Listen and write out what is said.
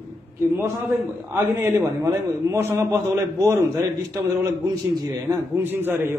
कि मसँग चाहिँ अघि नै यसले भने मलाई मसँग बस्दा उसलाई बोर हुन्छ अरे, डिस्टर्ब हुन्छ, उसलाई गुम्सिन्छ अरे होइन, गुम्सिन्छ अरे यो।